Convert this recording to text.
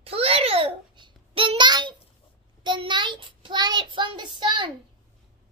Pluto, the ninth planet from the sun.